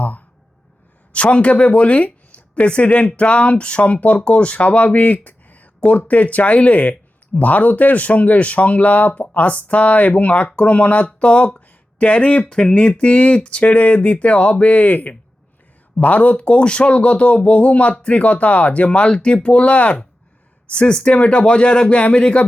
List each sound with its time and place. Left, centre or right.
1.1 s speech: left